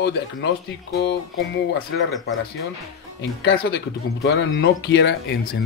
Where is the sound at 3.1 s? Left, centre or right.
Left.